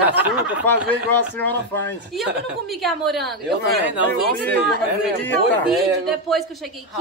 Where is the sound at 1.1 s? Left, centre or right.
Centre.